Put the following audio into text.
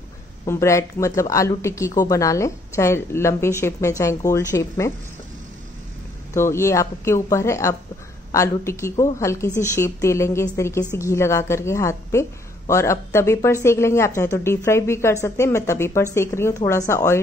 Bread मतलब आलू टिक्की को बना लें, चाहे लंबे शेप में चाहे गोल शेप में। तो ये आपके ऊपर है। आप आलू टिक्की को हल्की सी शेप दे लेंगे इस तरीके से घी लगा करके हाथ पे, और अब तवे पर सेक लेंगे। आप चाहे तो डीप फ्राई भी कर सकते हैं, मैं तवे पर सेक रही हूँ। थोड़ा सा ऑयल।